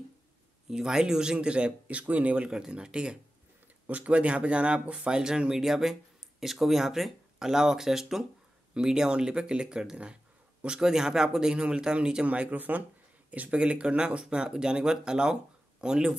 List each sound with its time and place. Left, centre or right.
0.7 s speech: centre
3.8 s speech: right
12.3 s speech: right